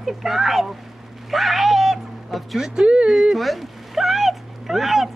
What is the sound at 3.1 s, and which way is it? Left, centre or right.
Speech, centre.